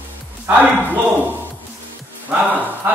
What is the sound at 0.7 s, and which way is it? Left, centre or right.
Speech, right.